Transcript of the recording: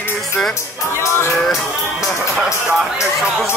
Giysi. Kanka çok uzun.